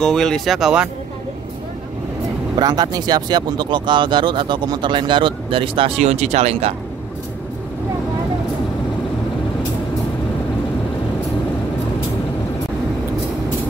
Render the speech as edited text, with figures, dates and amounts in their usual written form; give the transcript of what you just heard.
Wilis ya kawan. Berangkat nih siap-siap untuk lokal Garut atau Commuter Line Garut dari stasiun Cicalengka.